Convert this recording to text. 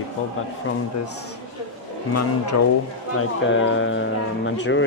People, but from this Manzhou, like the Manchuria.